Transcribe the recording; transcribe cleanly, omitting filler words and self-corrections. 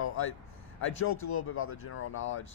I joked a little bit about the general knowledge.